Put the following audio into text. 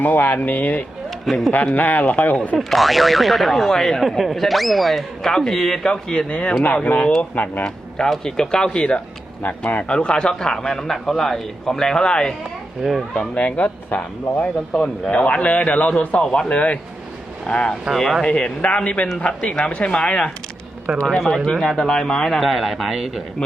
เมื่อวานนี้ 1,560 ปอนด์ ไม่ใช่นักมวยไม่ใช่นักมวย9 ขีด9 ขีดนี้ โหหนักนะ อยู่ หนักนะ 9 ขีดเกือบ9 ขีดอ่ะ หนักมาก ลูกค้าชอบถามมาน้ำหนักเท่าไหร่ความแรงเท่าไหร่ ความแรงก็300ต้นๆอยู่แล้ว เดี๋ยววัดเลยเดี๋ยวเราทดสอบวัดเลยโอเคให้เห็นด้ามนี้เป็นพลาสติกนะไม่ใช่ไม้นะ แต่ลาย ไม่ใช่ไม้จริงนะแต่ลายไม้นะ ใช่ลายไม้เฉย